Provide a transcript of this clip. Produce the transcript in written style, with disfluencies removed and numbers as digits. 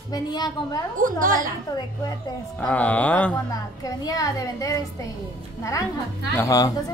Venía a comprar un dolarito de cohetes. Ah. Que venía de vender naranja. Ajá. Entonces